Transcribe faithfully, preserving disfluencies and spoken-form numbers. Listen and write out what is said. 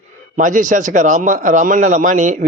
ಮಾಜಿ ಶಾಸಕ ರಾಮ ರಾಮಣ್ಣ ಲಮಾಣಿ.